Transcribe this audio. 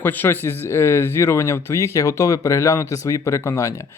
Хоч щось із вірувань твоїх, я готовий переглянути свої переконання.